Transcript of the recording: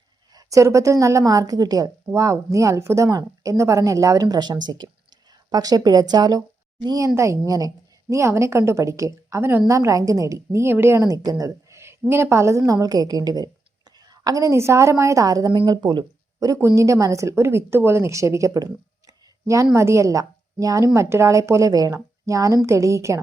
ചെറുപ്പത്തിൽ നല്ല മാർക്ക് കിട്ടിയാൽ വാവ്, നീ അത്ഭുതമാണ് എന്ന് പറഞ്ഞ് എല്ലാവരും പ്രശംസിക്കും. പക്ഷേ പിഴച്ചാലോ, നീ എന്താ ഇങ്ങനെ, നീ അവനെ കണ്ടു പഠിക്ക്, അവൻ ഒന്നാം റാങ്ക് നേടി, നീ എവിടെയാണ് നിൽക്കുന്നത്, ഇങ്ങനെ പലതും നമ്മൾ കേൾക്കേണ്ടി വരും. അങ്ങനെ നിസാരമായ താരതമ്യങ്ങൾ പോലും ഒരു കുഞ്ഞിന്റെ മനസ്സിൽ ഒരു വിത്ത് പോലെ നിക്ഷേപിക്കപ്പെടുന്നു. ഞാൻ മതിയല്ല, ഞാനും മറ്റൊരാളെ പോലെ വേണം, ഞാനും തെളിയിക്കണം.